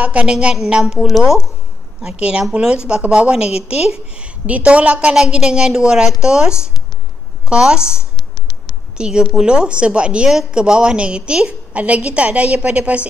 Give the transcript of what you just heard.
Ditolakkan dengan 60. Okey, 60 sebab ke bawah negatif. Ditolakkan lagi dengan 200 cos 30 sebab dia ke bawah negatif. Ada lagi tak daya pada